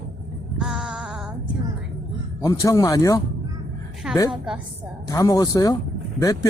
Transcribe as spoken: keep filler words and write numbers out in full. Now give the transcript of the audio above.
아, 엄청 많이. 엄청 많이요? 다 몇? 먹었어. 다 먹었어요? 몇 병?